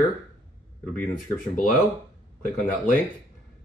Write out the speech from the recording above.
It'll be in the description below. Click on that link.